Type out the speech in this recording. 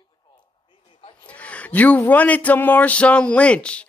You run it to Marshawn Lynch.